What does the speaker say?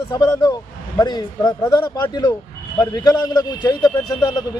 సభలలో మరి ప్రధాన పార్టీలు మరి వికలాంగులకు, చేయూత పెన్షన్దారులకు.